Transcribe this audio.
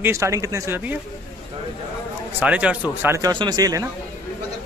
की स्टार्टिंग कितने से जाती है? 450। 450 में सेल है ना?